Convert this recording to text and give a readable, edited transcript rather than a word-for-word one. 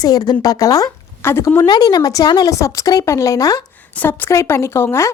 செய்கிறதுன்னு பார்க்கலாம். அதுக்கு முன்னாடி நம்ம சேனலை சப்ஸ்கிரைப் பண்ணலைன்னா சப்ஸ்கிரைப் பண்ணிக்கோங்க.